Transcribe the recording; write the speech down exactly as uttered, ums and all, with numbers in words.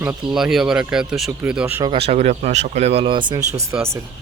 রহমতুল্লাহি আবরাকাত। সুপ্রিয় দর্শক, আশা করি আপনারা সকলে ভালো আছেন, সুস্থ আছেন।